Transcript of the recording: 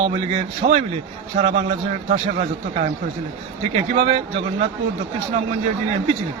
আওয়ামী লীগের সবাই মিলে সারা বাংলাদেশের তাসের রাজত্ব কায়েম করেছিলেন। ঠিক একইভাবে জগন্নাথপুর দক্ষিণ সুনামগঞ্জের যিনি এমপি ছিলেন।